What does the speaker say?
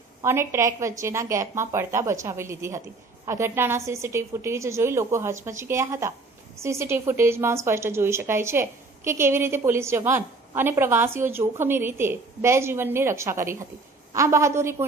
અને ટ્રેક વચ્ચેના ગેપમાં પડતા બચાવી લીધી હતી. આ ઘટનાના સીસીટીવી ફૂટેજ જોઈ લોકો હચમચી ગયા હતા. સીસીટીવી ફૂટેજમાં સ્પષ્ટ જોઈ શકાય છે કે કેવી રીતે પોલીસ જવાન અને પ્રવાસીઓ જોખમી રીતે બે જીવનની રક્ષા કરી હતી. આ બહાદુરીપૂર્ણ.